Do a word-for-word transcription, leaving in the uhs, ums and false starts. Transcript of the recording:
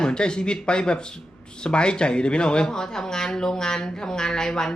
เหมือนใช้ชีวิตไปแบบสบายใจเลยพี่น้องเอ้ย พอทำงานโรงงานทำงานรายวัน